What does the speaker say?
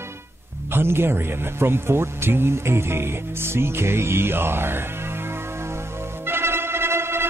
Hungarian from 1480 CKER.